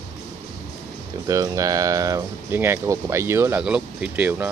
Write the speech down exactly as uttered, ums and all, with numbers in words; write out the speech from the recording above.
Thường thường à, đi ngang cái vực bãi dứa là cái lúc thủy triều nó.